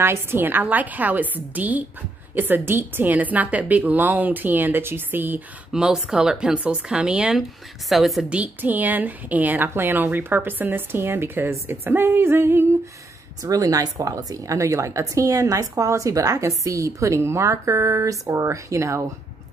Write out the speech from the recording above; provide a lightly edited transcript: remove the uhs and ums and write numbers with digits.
Nice tin. I like how it's deep. It's a deep tin. It's not that big long tin that you see most colored pencils come in. So it's a deep tin, and I plan on repurposing this tin because it's amazing. It's really nice quality. I know you're like, a tin, nice quality, but I can see putting markers or, you know,